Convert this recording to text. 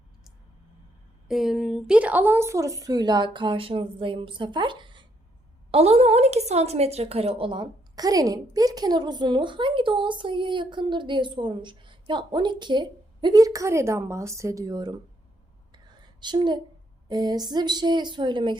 Bir alan sorusuyla karşınızdayım bu sefer. Alanı 12 santimetre kare olan karenin bir kenar uzunluğu hangi doğal sayıya yakındır diye sormuş. Ya 12 ve bir kareden bahsediyorum. Şimdi size bir şey söylemek